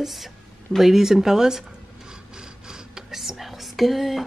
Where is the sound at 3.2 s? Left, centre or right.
Centre.